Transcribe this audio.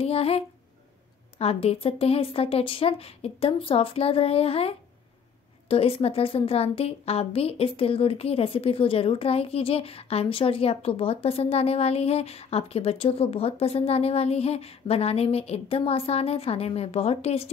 लिया है। आप देख सकते हैं इसका टेक्सचर एकदम सॉफ्ट लग रहा है। तो इस मकर संक्रांति आप भी इस तिल गुड़ की रेसिपी को ज़रूर ट्राई कीजिए। I am sure ये आपको बहुत पसंद आने वाली है, आपके बच्चों को बहुत पसंद आने वाली है। बनाने में एकदम आसान है, खाने में बहुत टेस्टी।